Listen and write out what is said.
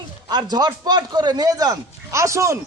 আর ঝটপট করে নিয়ে যান। আসুন।